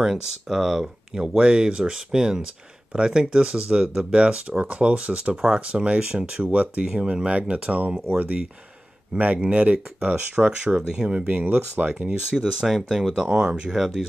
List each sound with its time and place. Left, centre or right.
0.0 s speech: centre; by 5.3 s right
5.3 s speech: centre
5.7 s speech: right
6.8 s speech: centre
9.2 s speech: right
11.2 s speech: right; by 14.0 s centre